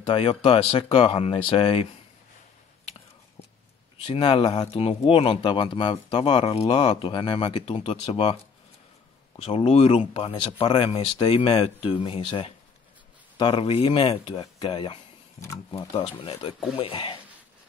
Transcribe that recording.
Tai jotain sekahan, niin se ei sinällähän tunnu huonontavan tämä tavaran laatu. Enemmänkin tuntuu, että se vaan, kun se on luirumpaa, niin se paremmin sitten imeytyy, mihin se tarvii imeytyäkään. Ja nyt taas menee toi kumi.